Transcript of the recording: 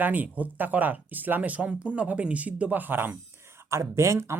প্রাণী হত্যা করা ইসলামে সম্পূর্ণভাবে নিষিদ্ধ বা হারাম। আর ব্যাঙ।